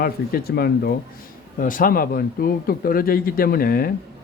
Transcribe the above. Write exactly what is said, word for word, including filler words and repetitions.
수 있겠지만도 어, 삼합은 뚝뚝 떨어져 있기 때문에.